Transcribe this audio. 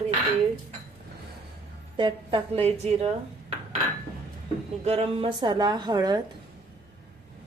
तीळ, त्यात टाकलंय जिरं, गरम मसाला, हळद.